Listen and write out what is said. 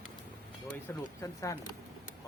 โดยสรุปสั้นๆ